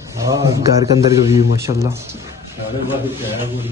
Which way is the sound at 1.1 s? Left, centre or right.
Centre.